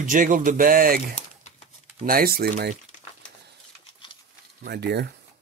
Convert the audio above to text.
Jiggled the bag nicely, my dear.